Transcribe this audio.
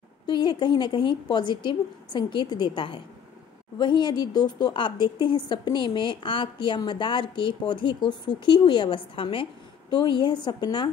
तो यह कहीं ना कहीं पॉजिटिव संकेत देता है। वहीं यदि दोस्तों आप देखते हैं सपने में आक या मदार के पौधे को सूखी हुई अवस्था में, तो यह सपना।